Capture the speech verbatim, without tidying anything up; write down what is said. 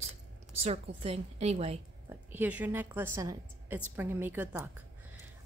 circle thing. Anyway, but here's your necklace, and it's, it's bringing me good luck.